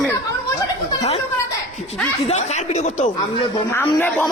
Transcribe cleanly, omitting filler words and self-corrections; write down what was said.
হ্যাঁ? কি কার ভিডিও করতো? আমনে।